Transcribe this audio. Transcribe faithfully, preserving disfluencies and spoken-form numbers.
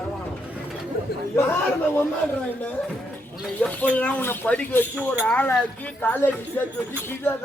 யாரும்மா உம்மான்றா என்ன? உன்னை எப்பெல்லாம் உன்னை படிக்க வச்சு ஒரு ஆளாக்கி காலேஜ் சேர்த்து வச்சு.